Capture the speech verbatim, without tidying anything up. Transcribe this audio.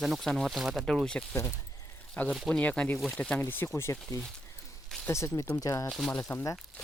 नुकसान होता होता टळू शकतं. अगर कोणी एखादी गोष्ट चांगली शिकू शकते. तसंच मी तुमच्या तुम्हाला समजा.